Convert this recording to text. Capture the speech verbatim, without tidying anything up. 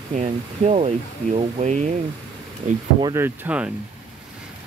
Can kill a seal weighing a quarter ton.